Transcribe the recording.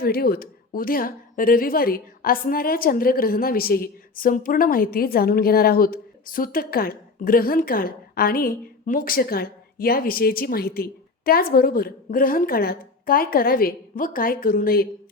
व्हिडिओत उद्या रविवारी असणाऱ्या चंद्रग्रहणाविषयी संपूर्ण माहिती जाणून घेणार आहोत. सूतक काळ, ग्रहण काळ आणि मोक्षकाळ याविषयीची माहिती, त्याचबरोबर ग्रहण काळात काय करावे व काय करू नये.